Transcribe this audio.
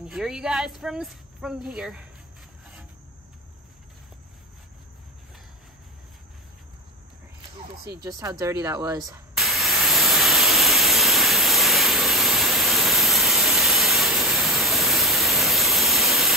Hear you guys from here. You can see just how dirty that was.